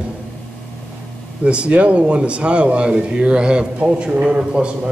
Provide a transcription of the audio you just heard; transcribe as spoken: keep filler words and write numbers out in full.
This yellow one that's highlighted here, I have poultry litter plus